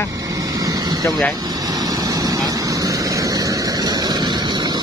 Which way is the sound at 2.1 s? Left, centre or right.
Right.